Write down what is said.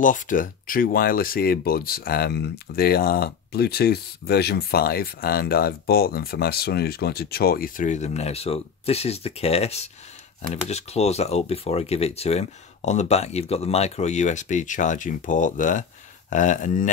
Lofter True Wireless Earbuds. They are Bluetooth version 5, and I've bought them for my son who's going to talk you through them now. So this is the case, and if I just close that up before I give it to him, on the back you've got the micro USB charging port there, and